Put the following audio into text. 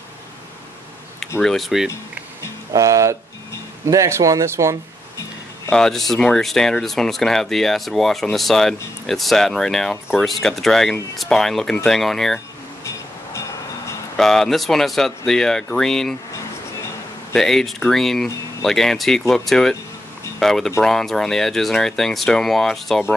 Really sweet. Next one, this one. Just is more your standard. This one is going to have the acid wash on this side. It's satin right now, of course. It's got the dragon spine looking thing on here. And this one has got the green, the aged green, like antique look to it, with the bronze around the edges and everything. Stonewash, it's all bronze.